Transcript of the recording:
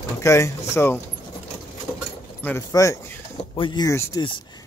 Okay, so matter of fact, what year is this?